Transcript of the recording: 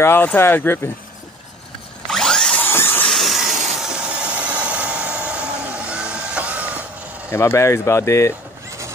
All tires gripping. And my battery's about dead.